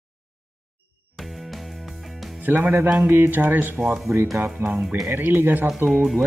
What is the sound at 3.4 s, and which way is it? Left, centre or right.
Speech, right.